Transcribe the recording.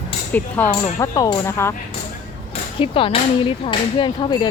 ปิดทองหลวงพ่อโตนะคะ คลิปก่อนหน้านี้ลิพาเพื่อนๆเข้าไปเดิน